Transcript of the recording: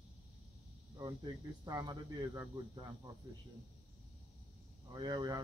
Don't think this time of the day is a good time for fishing. Oh yeah, we have.